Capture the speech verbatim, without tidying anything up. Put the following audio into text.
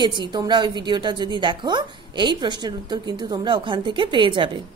দিয়েছি। তোমরা ওই ভিডিওটা যদি দেখো, এই প্রশ্নের উত্তর কিন্তু তোমরা ওখান থেকে পেয়ে যাবে।